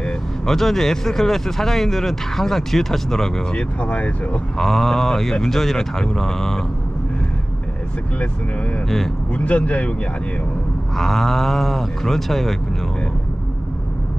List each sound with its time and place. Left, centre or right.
0.0 s speech: centre
3.5 s speech: left
4.6 s speech: centre
8.8 s speech: centre
9.3 s speech: left
11.0 s speech: centre